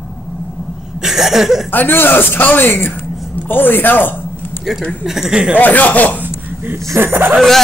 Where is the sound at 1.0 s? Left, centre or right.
Centre.